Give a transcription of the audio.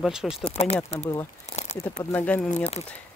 Большой, чтобы понятно было. Это под ногами у меня тут.